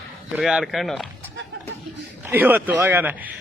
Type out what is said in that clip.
ತಿರ್ಗಾಡ್ಕೊಂಡು ಇವತ್ತು ಹೋಗೋಣ.